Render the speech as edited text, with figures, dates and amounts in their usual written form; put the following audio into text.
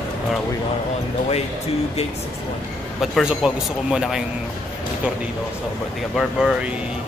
Alright, we are on the way to gate 61. But first of all, gusto ko muna kayong i-tour dito. So, Burberry.